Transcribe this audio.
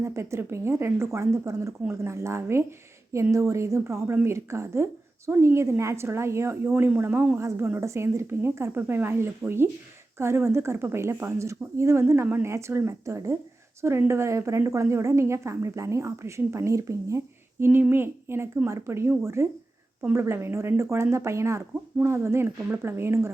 பெற்றிருப்பீங்க, ரெண்டு குழந்த பிறந்திருக்கும், உங்களுக்கு நல்லாவே எந்த ஒரு இதுவும் ப்ராப்ளம் இருக்காது. ஸோ நீங்கள் இது நேச்சுரலாக யோனி மூலமாக உங்கள் ஹஸ்பண்டோட சேர்ந்துருப்பீங்க. கர்ப்பப்பை வாயில் போய் கரு வந்து கர்ப்பப்பையில் பதிஞ்சிருக்கும். இது வந்து நம்ம natural method. So இப்போ ரெண்டு குழந்தையோட நீங்கள் family planning operation பண்ணியிருப்பீங்க. இனிமே எனக்கு மறுபடியும் ஒரு பொம்பளை பிள்ளை வேணும், ரெண்டு குழந்த பையனாக இருக்கும், மூணாவது வந்து எனக்கு பொம்பளை பிள்ளை வேணுங்கிற.